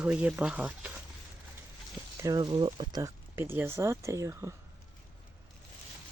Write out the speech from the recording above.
Його є багато. Треба було отак підв'язати його.